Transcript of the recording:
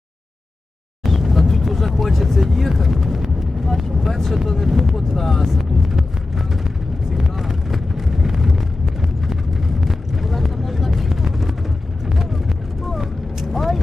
Та тут вже хочеться їхати. По-перше, то не тупо траса, тут красота, цікаво. Олега можна відео. Ой.